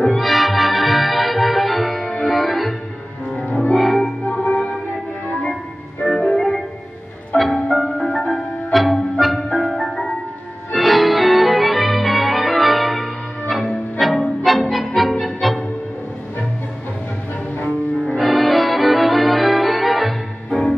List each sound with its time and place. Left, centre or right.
0.0 s music: centre
3.7 s music: centre
4.2 s music: left
6.0 s music: centre
18.1 s music: centre